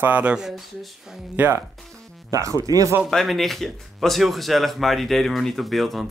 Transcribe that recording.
Vader. De zus van je moeder. Ja. Nou goed, in ieder geval bij mijn nichtje. Was heel gezellig, maar die deden we niet op beeld, want